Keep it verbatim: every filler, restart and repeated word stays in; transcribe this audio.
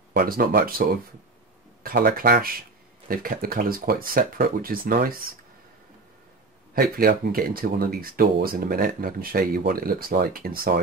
Well, there's not much sort of colour clash. They've kept the colours quite separate, which is nice. Hopefully I can get into one of these doors in a minute and I can show you what it looks like inside.